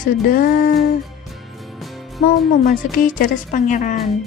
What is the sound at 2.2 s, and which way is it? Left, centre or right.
A woman's voice, left.